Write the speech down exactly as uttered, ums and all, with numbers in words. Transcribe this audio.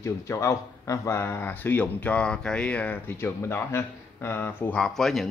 Trường châu Âu và sử dụng cho cái thị trường bên đó ha, à, phù hợp với những.